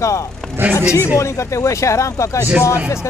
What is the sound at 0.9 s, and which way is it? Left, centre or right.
Speech, left.